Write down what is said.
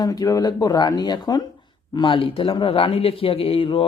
আমি কিভাবে লিখবো? রানী এখন মালি। তাহলে আমরা রানী লিখি আগে, এই র।